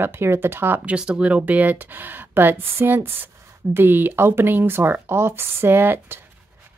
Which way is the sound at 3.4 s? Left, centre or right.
Right.